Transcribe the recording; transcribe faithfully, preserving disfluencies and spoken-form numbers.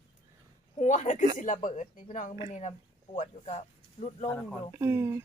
หัวน่ะคือสิระเบิดนี่พี่น้องมื้อนี้นะปวดอยู่ก็ลดลงอยู่ อืม